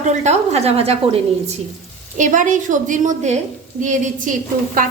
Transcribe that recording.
পটলটাও ভাজা ভাজা করে নিয়েছি। এবার এই সবজির মধ্যে দিয়ে দিচ্ছি একটু।